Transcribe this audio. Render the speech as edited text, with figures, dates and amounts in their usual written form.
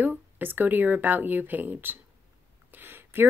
Is go to your About You page. If you're